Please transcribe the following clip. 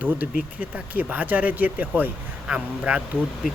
দুধ বিক্রেতাকে বাজারে যেতে হয়। আমরা দুধ।